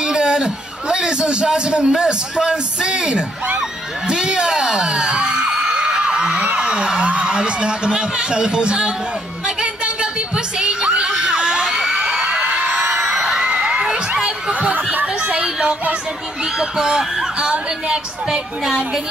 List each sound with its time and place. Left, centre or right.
0.0 s a man's voice: right
4.1 s a sound: right
7.1 s speech: right
9.6 s a sound: right
12.4 s music: right
13.2 s a sound: centre
13.5 s crowd: right
14.5 s snicker: right
16.5 s speech: centre